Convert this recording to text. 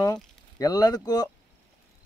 ಎಲ್ಲದಕ್ಕೂ.